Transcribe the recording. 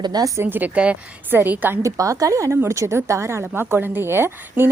தான் செஞ்சிருக்க. சரி, கண்டிப்பா கல்யாணம் முடிச்சதும் தாராளமா குழந்தைய நீ.